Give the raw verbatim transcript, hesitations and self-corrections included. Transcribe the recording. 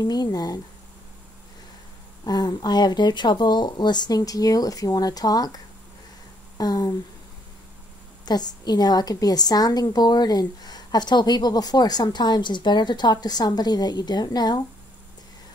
Mean then. Um, I have no trouble listening to you if you want to talk. Um, that's, you know, I could be a sounding board, and I've told people before, sometimes it's better to talk to somebody that you don't know.